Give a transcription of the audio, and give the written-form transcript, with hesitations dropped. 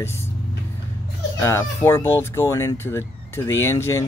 Four bolts going into the engine.